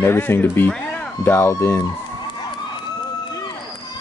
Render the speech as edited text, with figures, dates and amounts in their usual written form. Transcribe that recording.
Everything to be dialed in.